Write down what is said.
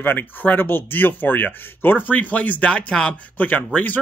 An incredible deal for you. Go to freeplays.com, click on Razor